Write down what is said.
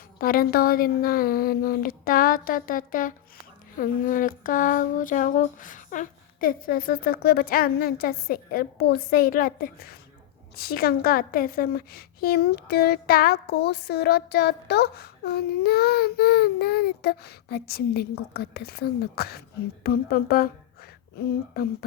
다른 더딤 나는 따따따따 하늘을 까보자고 뜻에서 구해받지 않는 자세 보세이라테 시간과 뜻에만 힘들다고 쓰러져도 나나나나 또 마침 된 것 같아서 너 빰빰빰 빰빰.